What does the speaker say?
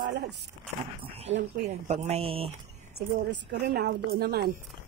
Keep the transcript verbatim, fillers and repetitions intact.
Alam ko yan. Pag may Siguro si Kurimaw doon naman.